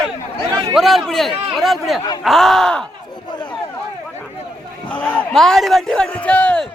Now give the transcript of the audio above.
ஒரு ஆள் பிடி, ஒரு ஆள் பிடி. மாடு வெட்டி வெட்டுச்சு.